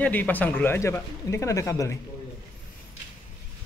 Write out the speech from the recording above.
Ya dipasang dulu aja, Pak. Ini kan ada kabel nih.